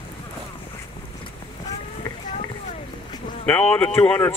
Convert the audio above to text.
Now on to 200.